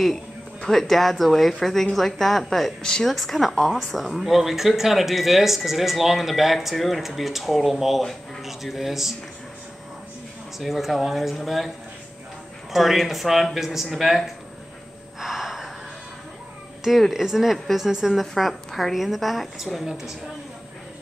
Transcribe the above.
Put dads away for things like that, but she looks kind of awesome. Well, we could kind of do this, because it is long in the back too, and it could be a total mullet. We could just do this. See, look how long it is in the back. Party in the front, business in the back. Dude, isn't it business in the front, party in the back? That's what I meant to say.